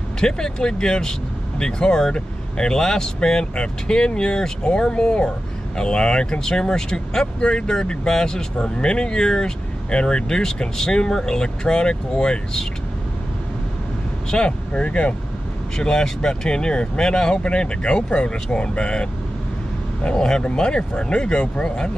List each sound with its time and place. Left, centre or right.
0.2 s speech: centre
14.3 s speech: left
15.8 s speech: centre
21.6 s speech: centre